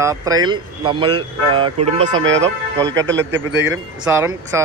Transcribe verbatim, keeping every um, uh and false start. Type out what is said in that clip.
യാത്രയിൽ നമ്മൾ കുടുംബസമേതം കൊൽക്കത്തയിൽ എത്തിയപ്പോഴത്തേക്കും സാറും.